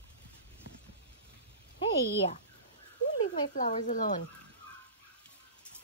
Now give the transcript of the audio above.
Hey, you leave my flowers alone.